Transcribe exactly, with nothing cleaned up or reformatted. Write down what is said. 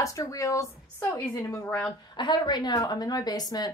Caster wheels, so easy to move around. I have it right now. I'm in my basement.